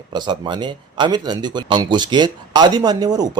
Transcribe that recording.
प्रसाद माने, अमित नंदीकोले, अंकुश केत आदी मान्यवर उपस्थित.